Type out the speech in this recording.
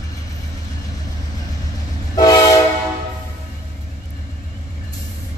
(no speech)